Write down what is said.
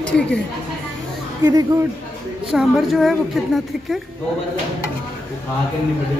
ठीक है, ये देखो सांभर जो है वो कितना थिक है।